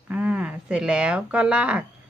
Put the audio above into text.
เสร็จแล้วก็ลาก